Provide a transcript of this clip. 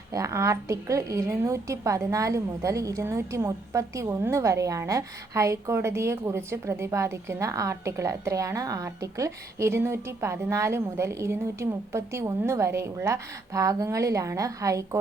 Article 214 മുതൽ 231 വരെയാണ് ഹൈക്കോടതിയെക്കുറിച്ച് പ്രതിപാദിക്കുന്ന ആർട്ടിക്കിൾ. എത്രയാണ്? ആർട്ടിക്കിൾ 214 മുതൽ 231 വരെയുള്ള ഭാഗങ്ങളിലാണ്.